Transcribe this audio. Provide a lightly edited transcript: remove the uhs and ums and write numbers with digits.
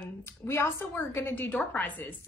We also were going to do door prizes.